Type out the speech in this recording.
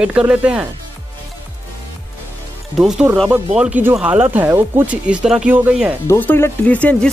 कर लेते हैं। दोस्तों रबर बॉल की जो हालत है वो कुछ इस तरह की हो गई है। दोस्तों इलेक्ट्रीशियन जिस